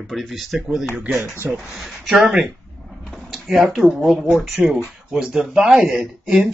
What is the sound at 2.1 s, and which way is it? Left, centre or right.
Speech, right.